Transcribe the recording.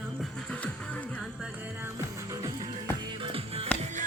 ഞാൻ പകരാം.